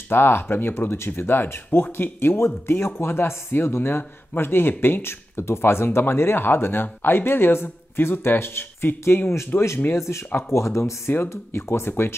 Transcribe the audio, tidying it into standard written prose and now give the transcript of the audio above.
Para minha produtividade? Porque eu odeio acordar cedo, né? Mas de repente eu tô fazendo da maneira errada, né? Aí beleza, fiz o teste. Fiquei uns 2 meses acordando cedo e, consequentemente,